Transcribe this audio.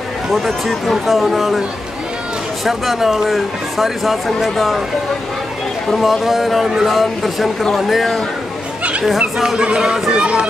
بہت اچھی دھوم دھام نال، شردھا نال ساری سادھ سنگت دا پرماتما دے نال ملان درشن کرواؤندے آ تے ہر سال دی طرح اسیں اس وار۔